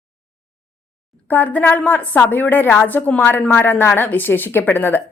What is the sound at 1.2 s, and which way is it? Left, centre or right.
A woman's voice, left.